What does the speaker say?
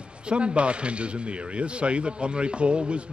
Some bartenders in the area say that Henri Paul was